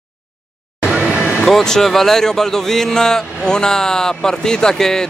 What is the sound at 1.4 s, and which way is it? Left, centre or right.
Speech, centre.